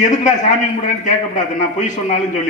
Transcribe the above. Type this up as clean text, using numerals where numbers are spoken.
எதுக்குடா சாமி கும்பிடுறேன்னு கேட்கக்கூடாது, நான் பொய் சொன்னாலும் சொல்லி.